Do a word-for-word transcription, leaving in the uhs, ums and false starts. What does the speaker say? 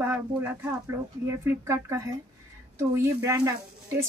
बोला था आप लोग, ये फ्लिपकार्ट का है, तो ये ब्रांड आप टेस्ट।